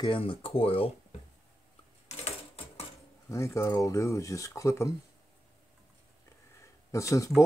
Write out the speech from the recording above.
And the coil. I think what I'll do is just clip them. Now, since both